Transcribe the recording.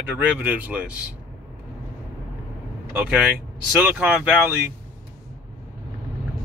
Derivatives list. Okay, Silicon Valley.